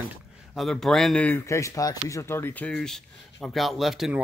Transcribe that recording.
They're brand new case packs. These are 32s. I've got left and